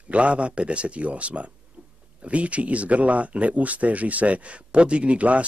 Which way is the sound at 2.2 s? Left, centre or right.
Right.